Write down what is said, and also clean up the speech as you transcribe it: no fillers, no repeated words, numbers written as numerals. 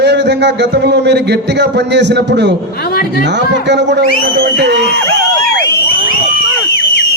విధంగా గతంలో మీరు గట్టిగా పనిచేసినప్పుడు నా పక్కన కూడా ఉన్నటువంటి.